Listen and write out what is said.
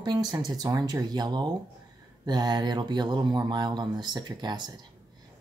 Hoping since it's orange or yellow that it'll be a little more mild on the citric acid.